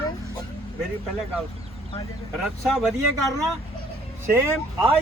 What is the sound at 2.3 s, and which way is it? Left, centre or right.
Speech, centre.